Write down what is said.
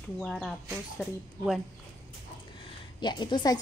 200 ribuan. Ya, itu saja.